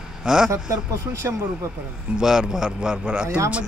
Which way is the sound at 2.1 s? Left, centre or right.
Centre.